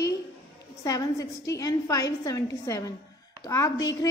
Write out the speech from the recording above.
760 and 577। तो आप देख रहे